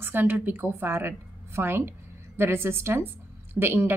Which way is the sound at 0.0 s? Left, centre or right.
Right.